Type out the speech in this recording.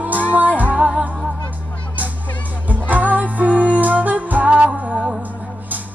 My heart, and I feel the power.